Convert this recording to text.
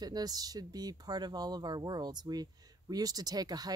Fitness should be part of all of our worlds. We used to take a hike.